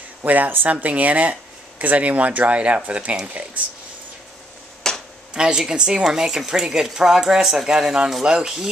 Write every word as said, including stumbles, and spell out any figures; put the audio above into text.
without something in it because I didn't want to dry it out for the pancakes. As you can see, we're making pretty good progress. I've got it on low heat.